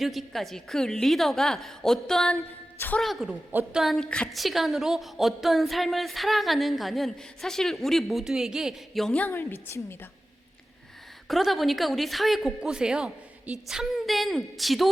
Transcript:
이르기까지 그 리더가 어떠한 철학으로, 어떠한 가치관으로 어떤 삶을 살아가는가는 사실 우리 모두에게 영향을 미칩니다. 그러다 보니까 우리 사회 곳곳에요, 이 참된 지도